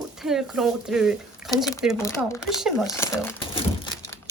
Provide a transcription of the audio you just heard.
호텔 그런 것들 간식들보다 훨씬 맛있어요.